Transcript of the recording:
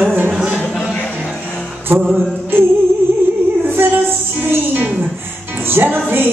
Put Eve in a sleeve, Genevieve.